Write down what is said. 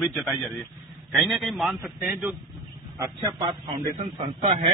उम्मीद जताई जा रही है। कहीं ना कहीं मान सकते हैं जो अक्षय पात्र फाउंडेशन संस्था है।